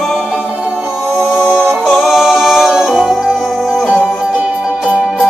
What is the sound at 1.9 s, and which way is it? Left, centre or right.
Music, centre.